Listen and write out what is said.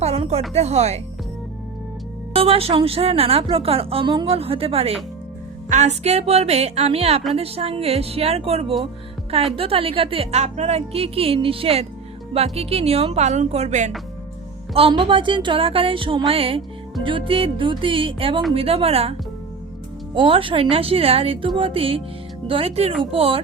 পালন করতে হয় বা সংসারে নানা প্রকার অমঙ্গল হতে পারে। আজকের পর্বে আমি আপনাদের সঙ্গে শেয়ার করব খাদ্য তালিকাতে আপনারা কি কি নিষেধ বা কি কি নিয়ম পালন করবেন। অম্বুবাচী চলাকালীন সময়ে জ্যোতি, দ্যুতি এবং বিধবারা ও সন্ন্যাসীরা ঋতুবতী দরিদ্রের উপর।